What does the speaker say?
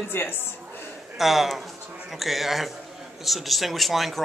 Yes. Okay, it's a Distinguished Flying Cross.